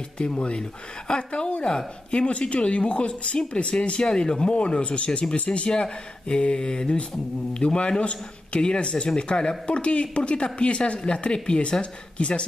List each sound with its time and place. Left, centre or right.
0.2 s speech: left